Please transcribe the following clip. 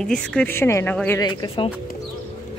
Description हेर्न गइरहेको छौँ।